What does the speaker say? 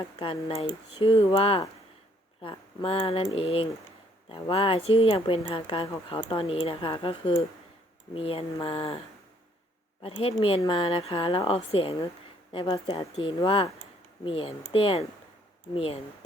กันในชื่อว่า พม่านั่นเอง แต่ว่าชื่ออย่างเป็นทางการของเขาตอนนี้นะคะก็คือ เมียนมา ประเทศเมียนมานะคะแล้วออกเสียงในภาษาจีนว่าเหมียนเตี้ยน เหมียน